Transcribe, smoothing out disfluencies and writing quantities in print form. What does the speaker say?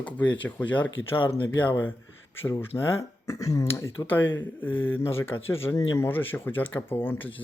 Kupujecie chłodziarki czarne, białe, przeróżne i tutaj narzekacie, że nie może się chłodziarka połączyć.